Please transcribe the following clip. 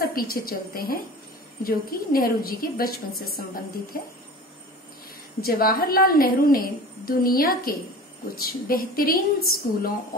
पीछे चलते हैं, जो कि नेहरू जी के बचपन से संबंधित है। जवाहरलाल नेहरू ने दुनिया के कुछ बेहतरीन स्कूलों।